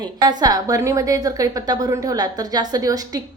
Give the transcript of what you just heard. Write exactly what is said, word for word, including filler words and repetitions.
असा बरणीमध्ये जर कढीपत्ता भरून ठेवला तर जास्त दिवस टिक.